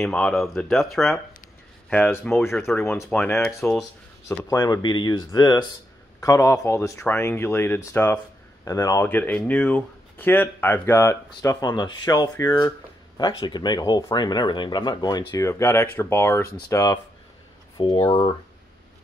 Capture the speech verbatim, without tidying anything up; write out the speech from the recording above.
Out of the Death Trap, has Mosier thirty-one spline axles. So the plan would be to use this, cut off all this triangulated stuff, and then I'll get a new kit. I've got stuff on the shelf here. I actually could make a whole frame and everything, but I'm not going to. I've got extra bars and stuff for